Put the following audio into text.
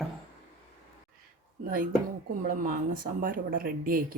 ഇത് നോക്കുമ്പോൾ മാങ്ങ സാമ്പാർ ഇവിടെ റെഡി ആക്കി.